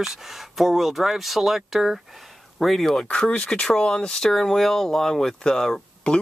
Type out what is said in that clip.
Four-wheel drive selector, radio and cruise control on the steering wheel, along with